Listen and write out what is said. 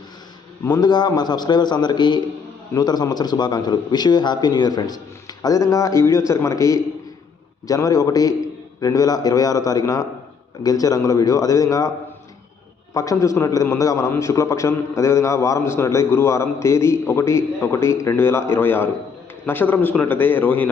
ముందుగా మన సబ్స్క్రైబర్స్ అందరికీ నూతన సంవత్సర శుభాకాంక్షలు. Wish you happy new year, friends. అదేవిధంగా ఈ వీడియో వచ్చేసరికి మనకి జనవరి 1, 2026 తారీఖున గెలిచే రంగుల వీడియో. అదేవిధంగా పక్షం చూసుకున్నట్లయితే ముందుగా మనం శుక్లపక్షం, అదేవిధంగా వారం చూసుకున్నట్లయితే గురువారం, తేదీ 1-1-2026. నక్షత్రం చూసుకున్నట్లయితే రోహిణి.